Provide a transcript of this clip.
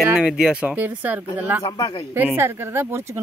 என்ன வித்தியாசம்? பெருசா இருக்குதெல்லாம் பெருசா இருக்கிறதா பொரிச்சுக்கணும்.